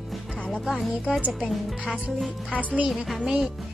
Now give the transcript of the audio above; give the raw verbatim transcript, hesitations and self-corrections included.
ค่ะ แล้วก็อันนี้ก็จะเป็น parsley parsley นะคะไม่